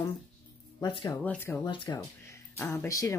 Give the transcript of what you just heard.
Let's go, let's go, let's go. But she didn't.